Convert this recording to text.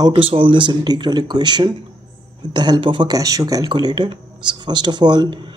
How to solve this integral equation with the help of a Casio calculator. So first of all,